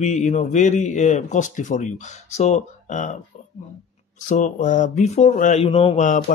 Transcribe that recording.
Be very costly for you. So before.